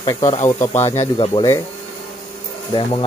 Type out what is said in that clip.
Vector Autopanya juga boleh. Ada yang mau.